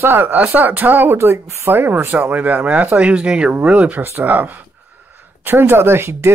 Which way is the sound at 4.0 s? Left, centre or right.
Right.